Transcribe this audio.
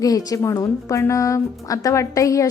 घ्यायचे म्हणून, पण आता वाटतं ही.